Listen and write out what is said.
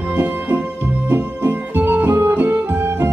(no speech)